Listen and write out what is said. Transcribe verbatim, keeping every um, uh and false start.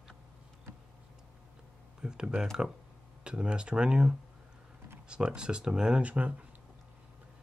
We have to back up to the master menu, select System Management.